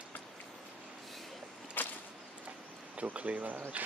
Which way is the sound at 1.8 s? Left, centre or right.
Left.